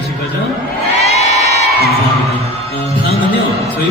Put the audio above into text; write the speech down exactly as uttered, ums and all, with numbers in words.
거죠? 감사합니다. 어, 다음은요, 저희.